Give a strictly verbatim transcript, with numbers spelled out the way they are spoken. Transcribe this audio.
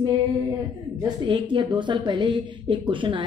में जस्ट एक या दो साल पहले ही एक क्वेश्चन आया।